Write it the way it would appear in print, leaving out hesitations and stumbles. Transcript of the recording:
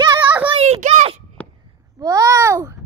Yeah, that's what you get. Whoa.